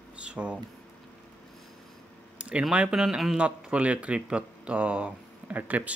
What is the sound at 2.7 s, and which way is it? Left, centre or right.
Speech, centre.